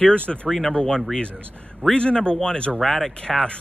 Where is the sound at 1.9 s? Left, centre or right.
Left.